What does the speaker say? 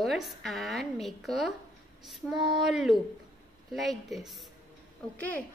And make a small loop like this. Okay.